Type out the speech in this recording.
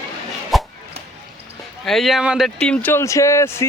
এই যে আমাদের টিম চলছে।